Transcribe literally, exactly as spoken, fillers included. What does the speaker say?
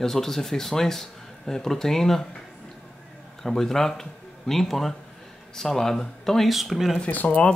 E as outras refeições, é, proteína, carboidrato, limpo, né? Salada. Então é isso, primeira refeição, ovos.